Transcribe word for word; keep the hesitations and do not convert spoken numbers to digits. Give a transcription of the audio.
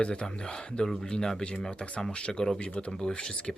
Tam do, do Lublina, będzie miał tak samo z czego robić, bo tam były wszystkie.